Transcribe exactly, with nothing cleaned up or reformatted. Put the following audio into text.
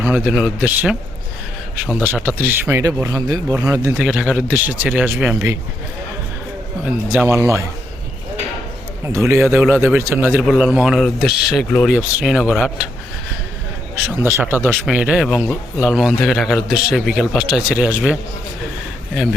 বোরহানুদ্দিনের উদ্দেশ্যে সন্ধ্যা সাতটা তিরিশ মিনিটে বোরহানুদ্দিন বোরহানুদ্দিন থেকে ঢাকার উদ্দেশ্যে ছেড়ে আসবে এমভি জামাল নয়। ধুলিয়া দেউলা দেবীরচর নাজিরপুর লালমোহনের উদ্দেশ্যে গ্লোরি অফ শ্রীনগর আট সন্ধ্যা সাতটা দশ মিনিটে এবং লালমোহন থেকে ঢাকার উদ্দেশ্যে বিকেল পাঁচটায় ছেড়ে আসবে এমভি।